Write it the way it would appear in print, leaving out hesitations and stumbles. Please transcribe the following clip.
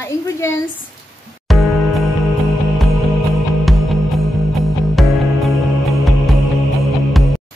Ingredients.